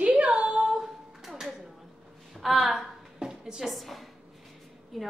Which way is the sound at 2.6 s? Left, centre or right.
Centre.